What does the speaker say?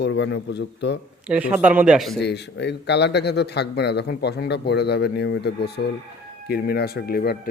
কোরবানি উপযুক্ত। এটা সাদার মধ্যে আসছে। জি, এই কালারটা কিন্তু থাকবে না যখন পশমটা পড়ে যাবে। নিয়মিত গোসল, কৃমিনাশক, লিভার।